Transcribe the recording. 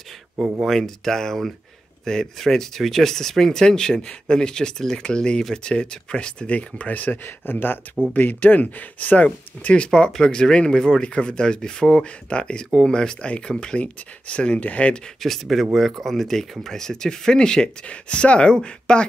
will wind down the threads to adjust the spring tension. Then it's just a little lever to press the decompressor, and that will be done. So two spark plugs are in, we've already covered those before. That is almost a complete cylinder head, just a bit of work on the decompressor to finish it. So back